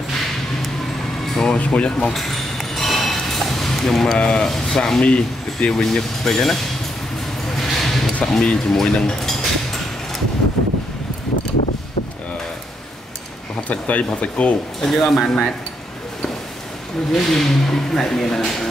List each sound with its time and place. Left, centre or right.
1.2 s music: centre
1.6 s speech: left
2.1 s ping: centre
4.3 s speech: centre
5.0 s speech: left
5.8 s speech: centre
7.4 s a sound: centre
8.2 s speech: centre
13.7 s speech: left
14.8 s speech: centre
17.1 s speech: centre